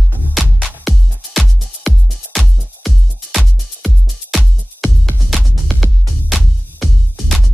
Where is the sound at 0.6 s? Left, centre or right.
Centre.